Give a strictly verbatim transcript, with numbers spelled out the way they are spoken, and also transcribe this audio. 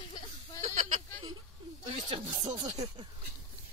Витя обоссался.